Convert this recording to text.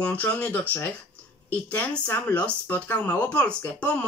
Włączony do Czech i ten sam los spotkał Małopolskę.